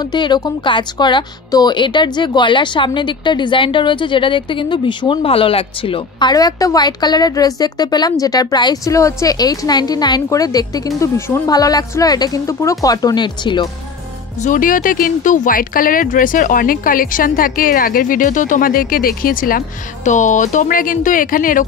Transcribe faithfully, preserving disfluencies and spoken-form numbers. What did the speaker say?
মধ্যে এরকম কাজ করা। তো এটার যে গলার সামনের দিকটা ডিজাইনটা রয়েছে, যেটা দেখতে কিন্তু ভীষণ ভালো লাগছিল। আরও একটা হোয়াইট কালারের ড্রেস দেখতে পেলাম, যেটার প্রাইস ছিল হচ্ছে eight ninety nine করে। দেখতে কিন্তু ভীষণ ভালো লাগছিল। এটা কিন্তু পুরো কটনের ছিল। জুডিওতে কিন্তু হোয়াইট কালারের ড্রেসের অনেক কালেকশন থাকে, এর আগের ভিডিওতেও তোমাদেরকে দেখিয়েছিলাম। তো তোমরা কিন্তু এখানে এরকম।